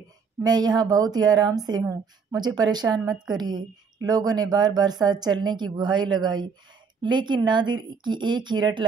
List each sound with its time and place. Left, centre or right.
0.4 s speech: centre